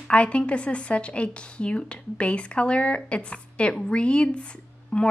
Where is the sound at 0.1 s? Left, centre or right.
Left.